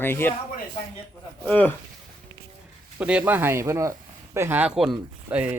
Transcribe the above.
ให้เฮ็ด เขาบ่ได้สั่งเฮ็ดว่าซั่น เออ เพิ่นเฮ็ดมาให้เพิ่นว่าไปหาคนไอ้